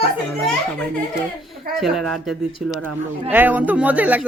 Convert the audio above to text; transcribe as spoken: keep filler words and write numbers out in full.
ভালো লাগে। সবাই নিচে ছেলেরা আড্ডা দিচ্ছিল আর আমরা এখন তো মজাই লাগছে।